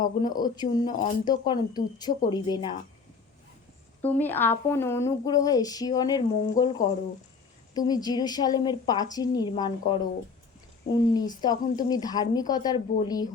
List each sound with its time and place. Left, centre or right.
0.0 s a woman's voice: centre
4.0 s a woman's voice: centre
11.3 s a woman's voice: centre